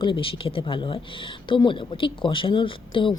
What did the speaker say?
করলে বেশি খেতে ভালো হয়। তো মোটামুটি কষানোর তো।